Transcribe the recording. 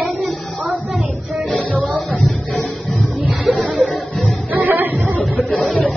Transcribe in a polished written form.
And then all of a sudden it turned into Joel's like.